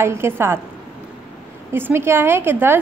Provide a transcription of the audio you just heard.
के साथ। इसमें क्या है कि दर्द।